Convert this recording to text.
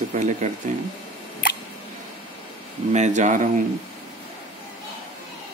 पहले करते हैं। मैं जा रहा हूँ।